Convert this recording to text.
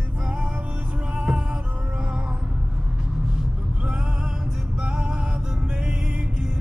If I was right or wrong, but blinded by the making.